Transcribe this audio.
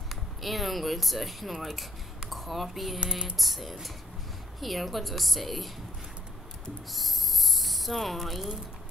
And I'm going to, like copy it, and here I'm going to say sign.